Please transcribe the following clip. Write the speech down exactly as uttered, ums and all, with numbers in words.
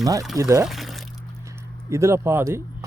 இதை இதில் பாதி.